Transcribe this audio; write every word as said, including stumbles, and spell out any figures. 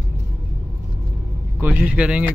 कोशिश करेंगे।